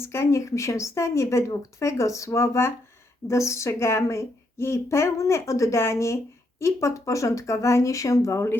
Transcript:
Niech mi się stanie według Twego słowa, dostrzegamy jej pełne oddanie i podporządkowanie się woli.